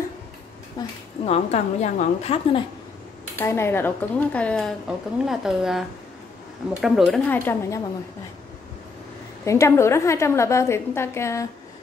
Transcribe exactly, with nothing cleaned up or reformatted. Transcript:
Đây, ngọn cần và ngọn tháp nữa này. Cây này là độ cứng, cây độ cứng là từ một trăm rưỡi đến hai trăm rồi nha mọi người. Đây. Thì một trăm rưỡi đến hai trăm là bao thì chúng ta.